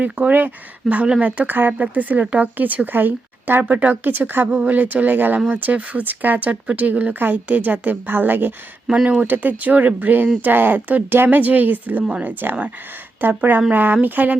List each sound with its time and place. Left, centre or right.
0.0 s speech: right
8.9 s speech: centre